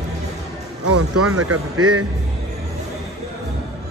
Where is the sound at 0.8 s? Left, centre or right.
Right.